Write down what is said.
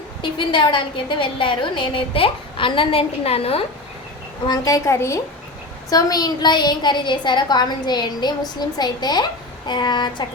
Tiffin తేవడానికి అయితే వెళ్ళారు. నేనైతే అన్నం తింటున్నాను, వంకాయ కర్రీ. సో మీ ఇంట్లో ఏం కర్రీ చేశారో కామెంట్ చేయండి. ముస్లిమ్స్ అయితే.